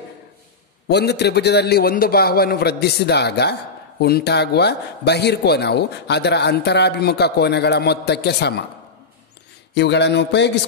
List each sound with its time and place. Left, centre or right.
0.8 s a man's voice: left
9.8 s a man's voice: left